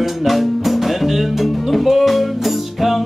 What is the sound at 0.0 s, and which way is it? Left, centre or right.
Music, centre.